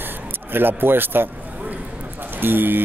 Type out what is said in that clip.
Es la apuesta y.